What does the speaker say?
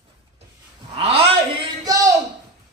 All right, here you go.